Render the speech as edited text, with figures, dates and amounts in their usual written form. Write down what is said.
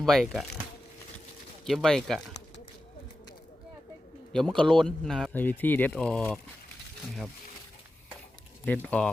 ไว้กะ เก็บไว้กะ เดี๋ยวมันก็โลนนะครับใช้วิธีเด็ดออก นะครับ เด็ดออก